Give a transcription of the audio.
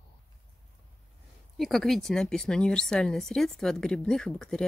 И, как видите, написано: универсальное средство от грибных и бактериальных.